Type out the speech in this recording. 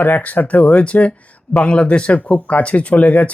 একসাথে হয়েছে, বাংলাদেশের খুব কাছে চলে গেছে।